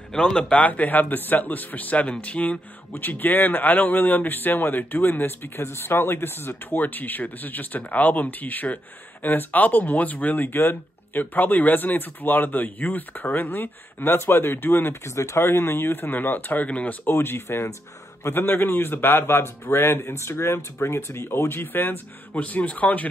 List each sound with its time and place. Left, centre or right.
0.4 s speech: left
2.9 s speech: left
15.0 s speech: left
15.4 s speech: left
17.1 s speech: left
20.2 s speech: left